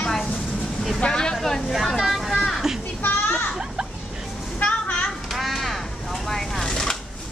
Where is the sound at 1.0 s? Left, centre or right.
Centre.